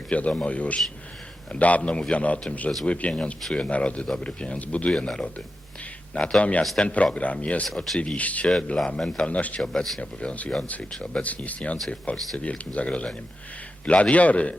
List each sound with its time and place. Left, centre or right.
0.1 s a man's voice: left
4.9 s a man's voice: centre
8.5 s a man's voice: centre
9.6 s speech: centre
10.0 s a man's voice: centre